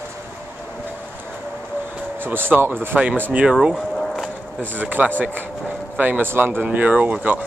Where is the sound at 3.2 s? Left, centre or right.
Right.